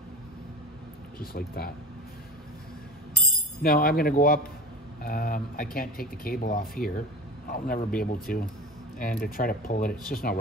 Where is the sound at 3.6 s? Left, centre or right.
Left.